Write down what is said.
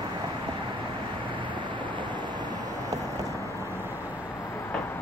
(no speech)